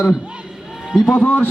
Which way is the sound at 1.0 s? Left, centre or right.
Left.